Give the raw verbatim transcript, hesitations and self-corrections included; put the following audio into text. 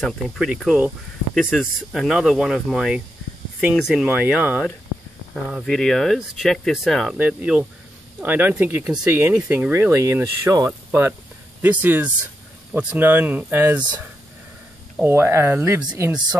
Something pretty cool. This is another one of my things in my yard uh, videos. Check this out. You'll, I don't think you can see anything really in the shot, but this is what's known as, or uh, lives inside.